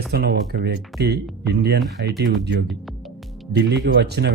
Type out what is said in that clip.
చేస్తున్న ఒక వ్యక్తి ఇండియన్ IT ఉద్యోగి. ఢిల్లీకి వచ్చిన.